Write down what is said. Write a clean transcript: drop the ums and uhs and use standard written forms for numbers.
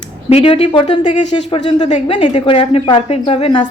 ভিডিওটি প্রথম থেকে শেষ পর্যন্ত দেখবেন, এতে করে আপনি পারফেক্টভাবে নাস্তা।